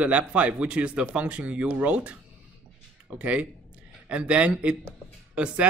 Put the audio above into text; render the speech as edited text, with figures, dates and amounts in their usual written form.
Lab5, which is the function you wrote, okay? And then it